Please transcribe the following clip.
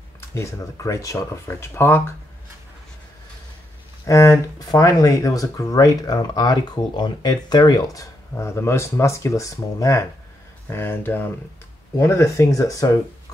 Here's another great shot of Reg Park. And finally, there was a great article on Ed Therriault, the most muscular small man. And one of the things that's so